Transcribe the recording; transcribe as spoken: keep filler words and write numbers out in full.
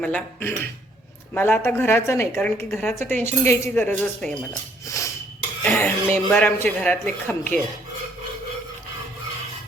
मला मला आता घराचं नाही, कारण की घराचं टेन्शन घ्यायची गरजच नाही मला. मेंबर आमचे घरातले खमके आहेत.